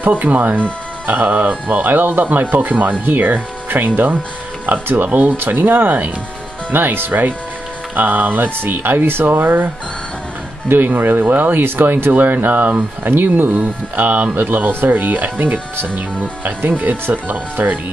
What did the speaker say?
Pokemon, well, I leveled up my Pokemon here, trained them up to level 29. Nice, right? Let's see, Ivysaur doing really well. He's going to learn a new move at level 30. I think it's a new move. I think it's at level 30.